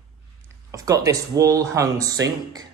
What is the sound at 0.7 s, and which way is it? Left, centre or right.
A man's voice, centre.